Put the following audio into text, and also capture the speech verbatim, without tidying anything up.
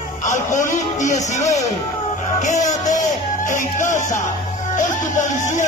Al COVID diecinueve. Quédate en casa. Es tu policía.